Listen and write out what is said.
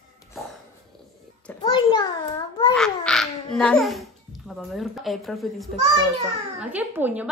Cioè, no. Vabbè, è proprio dispettosa. Ma che pugno?